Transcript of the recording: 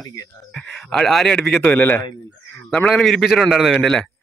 ആരെയും അടുപ്പിക്കത്തുമില്ല അല്ലേ? നമ്മളങ്ങനെ വിരിപ്പിച്ചിട്ടുണ്ടായിരുന്നു ഇവന്റെ അല്ലേ?